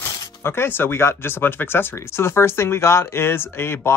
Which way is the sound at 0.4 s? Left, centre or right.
Left.